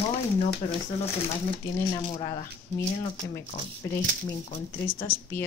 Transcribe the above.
Ay, no, pero esto es lo que más me tiene enamorada. Miren lo que me compré. Me encontré estas piedras.